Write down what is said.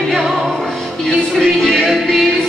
Если не.